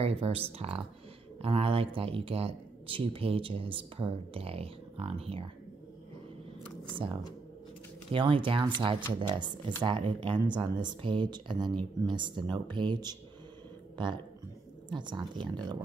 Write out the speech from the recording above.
Very versatile. And I like that you get 2 pages per day on here. So the only downside to this is that it ends on this page and then you miss the note page, but that's not the end of the world.